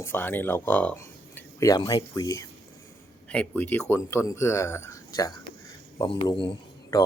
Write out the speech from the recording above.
ฟ้านี่เราก็ พยายามให้ปุ๋ยที่โคนต้นเพื่อจะ บำรุงดอก